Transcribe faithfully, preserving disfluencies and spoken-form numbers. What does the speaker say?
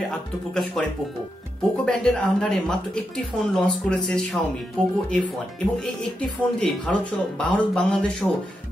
আত্মপ্রকাশ করে Poco. Poco ব্র্যান্ডের আন্ডারে মাত্র একটি ফোন লঞ্চ করেছে শাওমি, পোকো এফ ওয়ান, এবং এই একটি ফোন দিয়ে ভারত ভারত বাংলাদেশ সহ।